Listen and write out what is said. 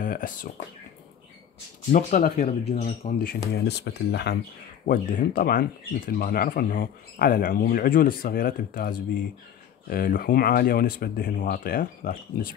السوق. النقطة الأخيرة بال general condition هي نسبة اللحم والدهن. طبعا مثل ما نعرف أنه على العموم العجول الصغيرة تمتاز بلحوم عالية ونسبة دهن واطئة، نسبة.